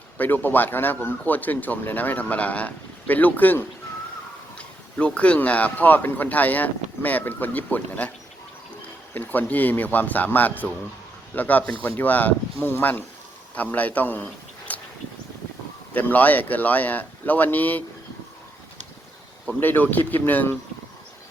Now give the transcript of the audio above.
ไปดูประวัติเขานะ ผมโคตรชื่นชมเลยนะไม่ธรรมดาฮะเป็นลูกครึ่ง ลูกครึ่งพ่อเป็นคนไทยฮะ แม่เป็นคนญี่ปุ่นนะ เป็นคนที่มีความสามารถสูง แล้วก็เป็นคนที่ว่ามุ่งมั่นทำอะไรต้อง เต็มร้อยอะเกินร้อยฮะแล้ววันนี้ ผมได้ดูคลิปคลิปหนึ่ง